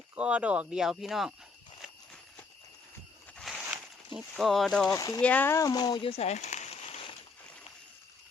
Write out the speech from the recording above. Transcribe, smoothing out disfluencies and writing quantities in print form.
กอดอกเดียวพี่น้อง เห็ดกอดอกเดียวโมอยู่ใส่